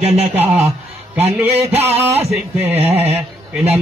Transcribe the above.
Jannataa kan nuyi taasifte.